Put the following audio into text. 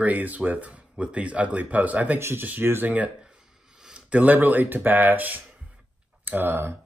Agrees with these ugly posts. I think she's just using it deliberately to bash